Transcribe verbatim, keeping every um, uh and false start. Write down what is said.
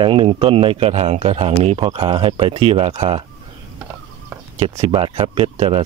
งหนึ่งต้นในกระถางกระถางนี้พ่อค้าให้ไปที่ราคา เจ็ดสิบบาทครับเพชรจระ